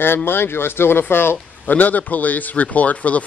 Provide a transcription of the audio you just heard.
And mind you, I still want to file another police report for the